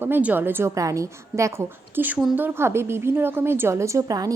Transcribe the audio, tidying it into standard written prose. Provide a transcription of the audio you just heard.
রকমের জলজ প্রাণী। দেখো কি সুন্দরভাবে বিভিন্ন রকমের জলজ প্রাণী।